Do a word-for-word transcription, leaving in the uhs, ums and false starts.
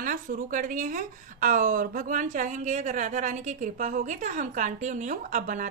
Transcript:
शुरू कर दिए हैं और भगवान चाहेंगे, अगर राधा रानी की कृपा होगी तो हम कंटिन्यू अब बना।